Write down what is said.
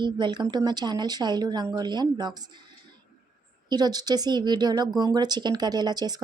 Welcome to my channel Shailu Rangoli and blogs. ఈరోజు వచ్చేసి ఈ వీడియోలో గోంగూర చికెన్ కర్రీ ఎలా చేసుకో.